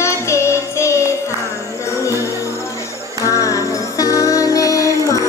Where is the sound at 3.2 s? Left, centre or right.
Left.